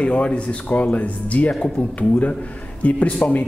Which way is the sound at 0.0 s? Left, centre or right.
Left.